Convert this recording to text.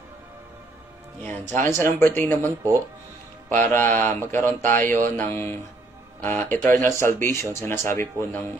Yan. Sa akin sa number 3 naman po, para magkaroon tayo ng eternal salvation, sinasabi po ng